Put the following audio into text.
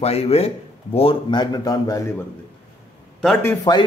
5 Bohr magneton value வருது. 35.